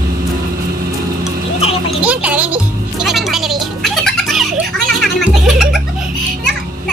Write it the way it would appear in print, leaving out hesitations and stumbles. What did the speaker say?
Ganyan talaga, hindi pwedeng daliri. Okay lang, akin naman.